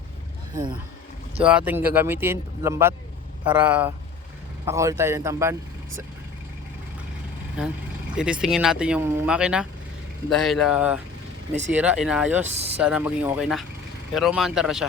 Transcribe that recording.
Ito ating gagamitin, lambat, para makahuli tayo ng tamban. Yan. Titistingin natin yung makina dahil may sira, inaayos. Sana maging okay na. Pero umaandar na siya.